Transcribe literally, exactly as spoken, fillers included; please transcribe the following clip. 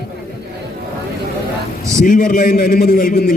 Silver line അനുമതി നൽകുന്നില്ല.